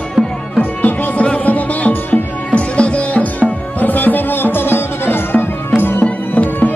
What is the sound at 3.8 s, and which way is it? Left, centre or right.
Music, left.